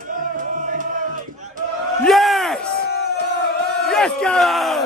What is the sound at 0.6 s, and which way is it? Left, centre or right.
Music, right.